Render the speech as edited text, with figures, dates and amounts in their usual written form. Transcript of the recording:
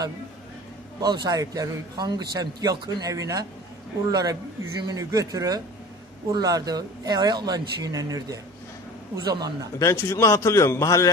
Bal sahipleri hangi semt yakın evine, oralara üzümünü götürü, oralarda ayakla çiğnenirdi o zamanlar. Ben çocukluğumda hatırlıyorum. Mahalle.